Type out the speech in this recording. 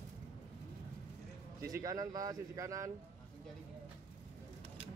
Sisi kanan, Pak, sisi kanan.